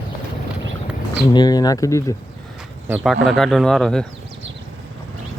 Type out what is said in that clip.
નીણી નાખી દીધી, પાકડા કાઢવાનો વારો છે.